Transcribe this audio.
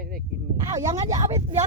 ได้กิน อ้าวอย่างนั้นอย่าเอาไปเดี๋ยว